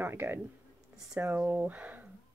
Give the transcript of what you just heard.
Not good. So.